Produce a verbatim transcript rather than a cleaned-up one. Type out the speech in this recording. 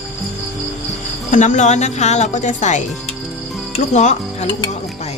พอน้ำร้อนนะคะ เราก็จะใส่ ลูกเงาะค่ะลูกเงาะลงไป